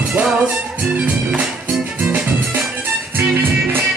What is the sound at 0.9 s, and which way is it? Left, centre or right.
Music, right.